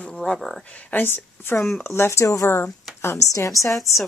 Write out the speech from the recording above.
Rubber. And from leftover stamp sets. So